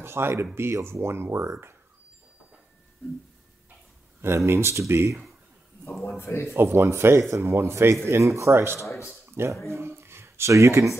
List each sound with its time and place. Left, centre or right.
0.0 s speech: right
4.5 s speech: right
6.0 s a man's voice: left
6.5 s speech: right
7.2 s speech: right
7.4 s speech: right
9.7 s a sound: right
10.5 s speech: right